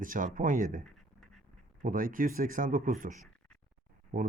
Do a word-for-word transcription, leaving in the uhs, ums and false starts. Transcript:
Çarpı on yedi. Bu da iki yüz seksen dokuzdur. Bunu